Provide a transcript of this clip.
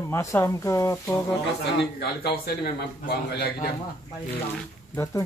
Masam ke apa ke? Kawasan ni, kalau kawasan ni memang bang lagi dia. Dah tu.